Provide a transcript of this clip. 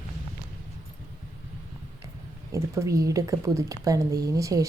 ഇതിപ്പോൾ വീടൊക്കെ പുതുക്കി പണിതതിന് ശേഷം.